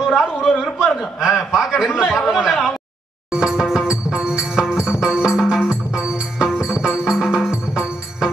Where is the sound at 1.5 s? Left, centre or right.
Centre.